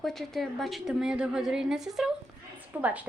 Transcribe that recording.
Хочете бачити мою другу сестру? Побачите.